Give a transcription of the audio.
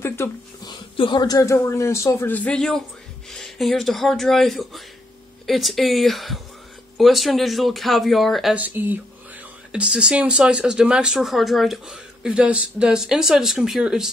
Picked up the hard drive that we're going to install for this video, and here's the hard drive. It's a Western Digital Caviar SE. It's the same size as the Maxtor hard drive. If that's inside this computer, it's